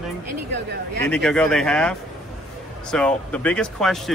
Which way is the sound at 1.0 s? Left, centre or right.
Centre.